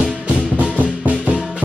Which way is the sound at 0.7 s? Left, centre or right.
Right.